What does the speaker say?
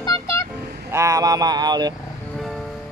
มาเอาเลย